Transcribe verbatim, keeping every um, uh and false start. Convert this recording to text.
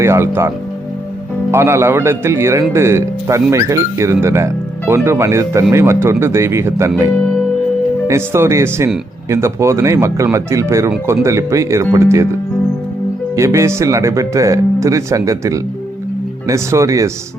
ஆள்தான். ஆனால் அவரிடத்தில் இரண்டு தன்மைகள் இருந்தன. ஒன்று மனிதத்தன்மை, மற்றொன்று தெய்வீகத்தன்மை. நெஸ்தோரியஸின் இந்த போதனை மக்கள் மத்தியில் பெரும் கொந்தளிப்பை ஏற்படுத்தியது. எபேசில் நடைபெற்ற திருச்சங்கத்தில் நெஸ்டோரியஸ்.